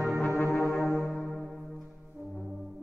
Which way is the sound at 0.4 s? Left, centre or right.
Left.